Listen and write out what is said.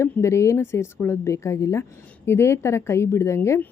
ಬೇರೆ ಏನು ಸೇರಿಸ್ಕೊಳ್ಳೋದು ಬೇಕಾಗಿಲ್ಲ. ಇದೇ ಥರ ಕೈ ಬಿಡ್ದಂಗೆ.